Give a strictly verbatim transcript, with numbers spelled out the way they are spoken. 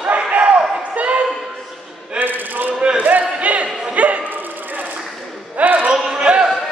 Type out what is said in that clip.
Right now! Extend! Hey, control the wrist. Yes, again, again. Control the wrist.